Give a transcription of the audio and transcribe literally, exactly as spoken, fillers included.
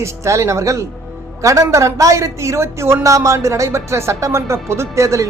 ஸ்டாலின் அவர்கள் கடந்த இரண்டாயிரத்தி இருபத்தி ஒன்னாம் ஆண்டு நடைபெற்ற சட்டமன்ற பொதுத் தேர்தலில்.